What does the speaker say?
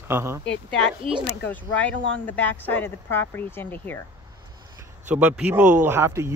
That easement goes right along the backside of the properties into here. So, but people will have to